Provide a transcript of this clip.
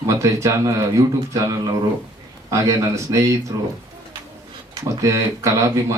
ಮತ್ತು ಯೂಟ್ಯೂಬ್ ಚಾನಲ್ನವರು, ಹಾಗೆ ನನ್ನ ಸ್ನೇಹಿತರು ಮತ್ತು ಕಲಾಭಿಮಾನಿ.